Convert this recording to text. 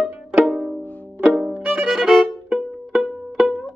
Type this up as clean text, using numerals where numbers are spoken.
(no speech)